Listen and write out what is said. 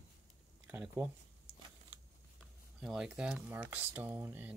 Kind of cool. I like that. Mark Stone and